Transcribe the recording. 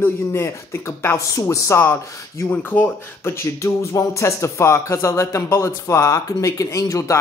Millionaire, think about suicide. You in court, but your dudes won't testify, cause I let them bullets fly. I could make an angel die.